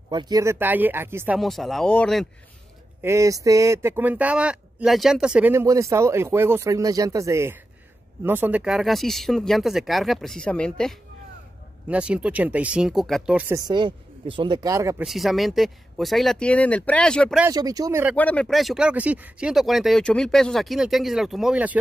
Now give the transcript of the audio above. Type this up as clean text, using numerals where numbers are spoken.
Cualquier detalle, aquí estamos a la orden. Te comentaba, las llantas se ven en buen estado. El juego trae unas llantas de, no son de carga, sí son llantas de carga precisamente. Una 185 14C, que son de carga precisamente. Pues ahí la tienen. El precio, Michumi, recuérdame el precio, claro que sí, 148,000 pesos aquí en el Tianguis del Automóvil, la ciudad.